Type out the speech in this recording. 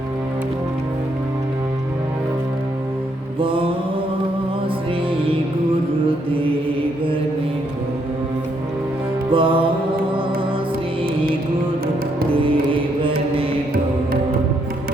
வா ஸ்ரீ குருதேவனே வா, ஸ்ரீ குருதேவனே வா.